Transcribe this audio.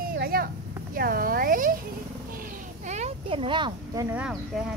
Bỏ vô. Giỏi. Chơi nữa không? Chơi nữa không? Chơi hai.